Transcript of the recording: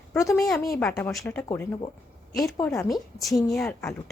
প্রথমেই আমি এই বাটা মশলাটা করে নেব। এরপর আমি ঝিঙে আর আলুটা।